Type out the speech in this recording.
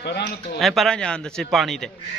اے پراں جان دے پانی تے۔